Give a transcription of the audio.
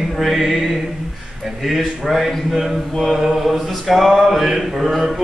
Red, and his raiment was the scarlet purple.